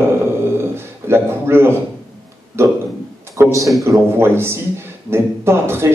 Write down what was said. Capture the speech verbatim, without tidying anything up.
Euh, la couleur, comme celle que l'on voit ici, n'est pas très